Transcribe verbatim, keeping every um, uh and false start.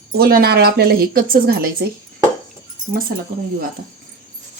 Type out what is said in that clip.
ओला नारळ आपल्याला हे कच्चंच घालायचं आहे. मसाला करून घेऊ आता.